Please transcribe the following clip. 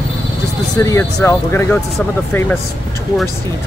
Just the city itself. We're gonna go to some of the famous touristy